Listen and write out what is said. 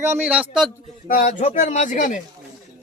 আমি রাস্তার ঝোপের মাঝখানে।